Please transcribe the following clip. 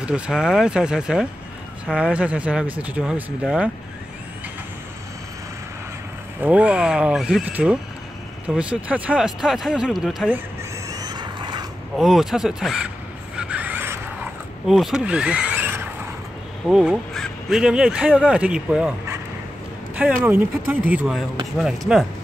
부드러워 살살살살 살살살살 하고 있어요. 조정하고 있습니다. 우와, 드리프트. 더 타이어 소리 부드러워. 타이어. 오, 차. 오, 소리 들으세요. 오, 왜냐면 이 타이어가 되게 이뻐요. 타이어가 왜냐면 패턴이 되게 좋아요. 보시면 알겠지만.